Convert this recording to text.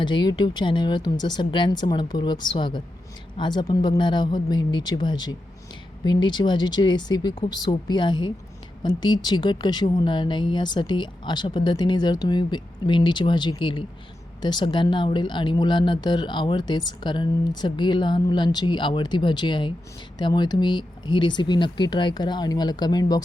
माझ्या यूट्यूब चॅनलवर तुमचं सगळ्यांचं मनपूर्वक स्वागत. आज आपण बघणार आहोत भेंडीची भाजी. भेंडीची भाजीची रेसिपी खूप सोपी आहे, पण ती चिकट कशी होणार नाही यासाठी अशा पद्धतीने जर तुम्ही भेंडीची भाजी केली तर सगळ्यांना आवडेल आणि मुलांना तर आवडतेच, कारण सगळी लहान मुलांची ही आवडती भाजी आहे. त्यामुळे तुम्ही ही रेसिपी नक्की ट्राय करा आणि मला कमेंट बॉक्स.